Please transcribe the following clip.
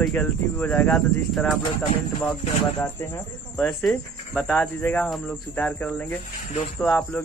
कोई गलती भी हो जाएगा तो जिस तरह आप लोग कमेंट बॉक्स में बताते हैं वैसे बता दीजिएगा, हम लोग सुधार कर लेंगे। दोस्तों आप लोग।